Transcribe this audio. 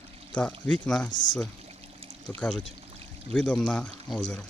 Та вікна з, то кажуть, видом на озеро.